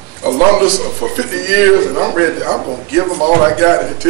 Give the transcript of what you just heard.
Alumnus for 50 years, and I'm ready. I'm going to give them all I got. And